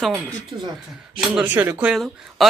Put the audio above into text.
Tamamdır. Bitti zaten. Şunları şöyle koyalım.